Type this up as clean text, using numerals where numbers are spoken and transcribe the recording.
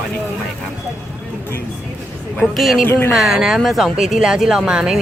อันนี้ของใหม่ครับคุกกี้ คุกกี้นี่เพิ่งมานะ เมื่อ2 ปีที่แล้วที่เรามาไม่มี